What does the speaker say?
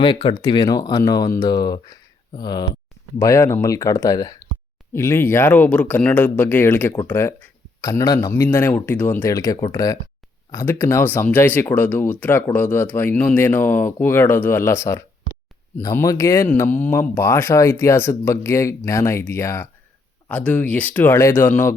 ಕಟ್ತೀವೇನೋ ಅನ್ನೋ ಒಂದು ಭಯ ನಮ್ಮಲ್ಲಿ ಕಾಡ್ತಾ ಇದೆ. ಇಲ್ಲಿ ಯಾರೋ ಒಬ್ಬರು ಕನ್ನಡದ ಬಗ್ಗೆ ಹೇಳಿಕೆ ಕೊಟ್ಟರೆ, ಕನ್ನಡ ನಮ್ಮಿಂದನೇ ಹುಟ್ಟಿದ್ದು ಅಂತ ಹೇಳಿಕೆ ಕೊಟ್ಟರೆ, ಅದಕ್ಕೆ ನಾವು ಸಮಜಾಯಿಷಿ ಕೊಡೋದು, ಉತ್ತರ ಕೊಡೋದು ಅಥವಾ ಇನ್ನೊಂದೇನೋ ಕೂಗಾಡೋದು ಅಲ್ಲ ಸರ್. ನಮಗೆ ನಮ್ಮ ಭಾಷಾ ಇತಿಹಾಸದ ಬಗ್ಗೆ ಜ್ಞಾನ ಇದೆಯಾ, ಅದು ಎಷ್ಟು ಹಳೇದು ಅನ್ನೋ.